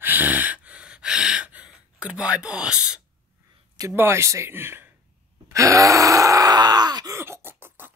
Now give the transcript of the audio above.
Goodbye, boss. Goodbye, Satan.